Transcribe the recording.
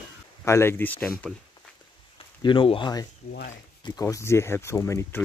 I like this temple. You know why? Why? Because they have so many trees.